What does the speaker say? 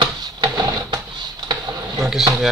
Para que se vea.